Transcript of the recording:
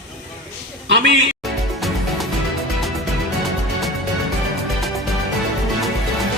আমি।